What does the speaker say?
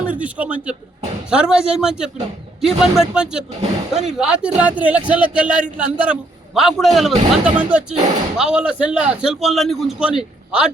మీరు తీసుకోమని చెప్పినాం, సర్వే చేయమని చెప్పినాం, టీపని పెట్టమని చెప్పినాం. కానీ రాత్రి రాత్రి ఎలక్షన్ల తెల్లారి ఇట్లా అందరము మాకు కూడా తెలియదు. కొంతమంది వచ్చి మా వాళ్ళ సెల్ ఫోన్లన్నీ గుంజుకొని.